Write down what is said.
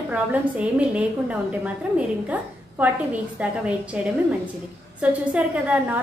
Problems ఏమీ లేకుండా ఉంటే మాత్రం మీరు ఇంకా 40 వీక్స్ దాకా వెయిట్ చేయడమే మంచిది. సో చూసారు కదా,